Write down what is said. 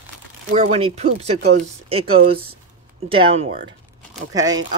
Where when he poops, it goes downward. Okay.